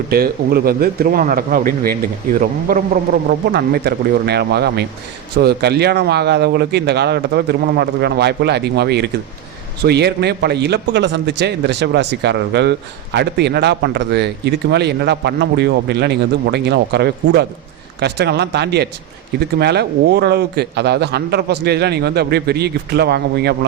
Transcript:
விட்டு உங்களுக்கு வந்து திருமணம் நடக்கணும் அப்படின்னு வேண்டுங்க. இது ரொம்ப ரொம்ப ரொம்ப ரொம்ப ரொம்ப நன்மை தரக்கூடிய ஒரு நேரமாக அமையும். ஸோ கல்யாணம் ஆகாதவங்களுக்கு இந்த காலகட்டத்தில் திருமணம் நடக்கிறதுக்கான வாய்ப்புகள் அதிகமாகவே இருக்குது. ஸோ ஏற்கனவே பல இழப்புகளை சந்தித்த இந்த ரிஷபராசிக்காரர்கள் அடுத்து என்னடா பண்ணுறது, இதுக்கு மேலே என்னடா பண்ண முடியும் அப்படின்லாம் நீங்கள் வந்து முடங்கிலாம் உட்காரவே கூடாது. கஷ்டங்கள்லாம் தாண்டியாச்சு. இதுக்கு மேலே ஓரளவுக்கு, அதாவது 100%லாம் நீங்கள் வந்து அப்படியே பெரிய கிஃப்ட்லாம் வாங்க போவீங்க அப்படிலாம்.